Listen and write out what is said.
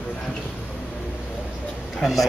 ঠান্ডা।